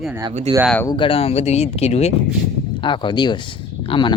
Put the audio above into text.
ને આ બધું આ ઉગાડવામાં બધું ઈ જ કર્યું હે આખો દિવસ આમાં.